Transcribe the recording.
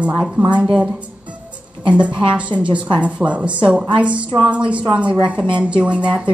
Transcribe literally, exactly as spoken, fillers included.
Like-minded, and the passion just kind of flows. So I strongly, strongly recommend doing that.